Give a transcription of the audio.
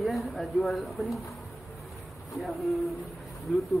Ya, jual apa ni? Yang Bluetooth.